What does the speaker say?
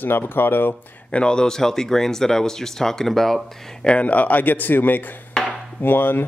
And avocado and all those healthy grains that I was just talking about. And I get to make one.